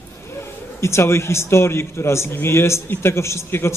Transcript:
I całej historii, która z nimi jest, i tego wszystkiego,